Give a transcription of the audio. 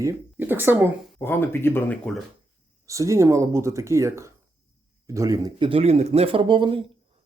І так само погано підібраний колір. Сидіння мало бути таке, як підголівник. Підголівник не фарбований.